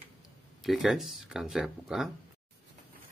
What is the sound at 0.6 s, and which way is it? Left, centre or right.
Speech, centre.